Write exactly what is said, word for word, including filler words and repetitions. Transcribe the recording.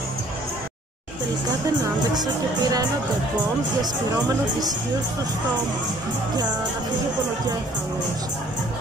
Τελικά δεν άντεξα και πήρα ένα Depon διασπειρόμενο δισκίο στο στόμα για να φύγει ο πονοκέφαλος.